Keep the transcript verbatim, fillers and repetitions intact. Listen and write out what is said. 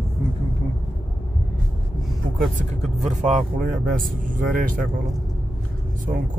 Bucățică cât vârfa acului, abia se zărește acolo. S-o.